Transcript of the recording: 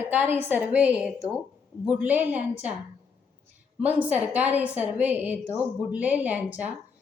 सरकारी सर्वे येतो बुडलेल्यांच्या, मग सरकारी सर्वे येतो बुडलेल्यांच्या.